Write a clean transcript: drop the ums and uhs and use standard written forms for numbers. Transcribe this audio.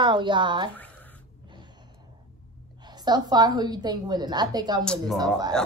Y'all. So far, who you think winning? I think I'm winning so far.